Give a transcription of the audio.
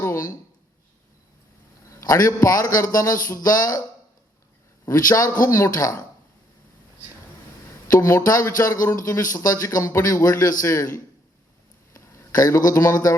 करून आणि हे पार करताना सुद्धा विचार खूप मोठा, तो मोठा विचार करून तुम्ही स्वतःची कंपनी उघडली असेल. काही लोक तुम्हाला त्या.